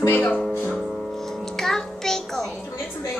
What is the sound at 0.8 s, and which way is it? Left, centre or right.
Music, centre.